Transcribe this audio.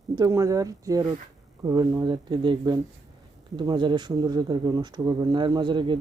কিন্তু মাজার জিয়ারত করবেন, মাজারটি দেখবেন, কিন্তু মাজারের সৌন্দর্যতা কেউ নষ্ট করবেন না। এর মাজারে গেট।